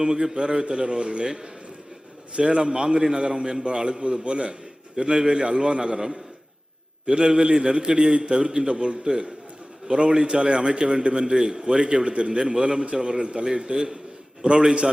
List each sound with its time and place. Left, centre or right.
0.0 s a man's voice: right
7.1 s a man's voice: right